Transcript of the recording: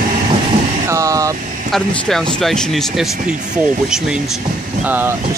Adamstown Station is SP4, which means